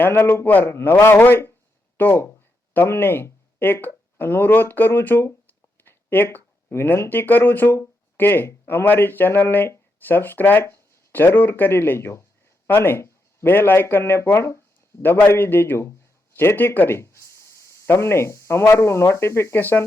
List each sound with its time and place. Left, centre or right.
0.0 s a man's voice: left